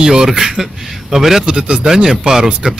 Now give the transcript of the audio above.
Нью-Йорк. Говорят, вот это здание «Парус»,